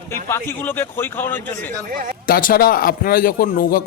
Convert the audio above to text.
এই পাখিগুলোকে খই খাওয়ানোর জন্য। তাছাড়া আপনারা যখন নৌকা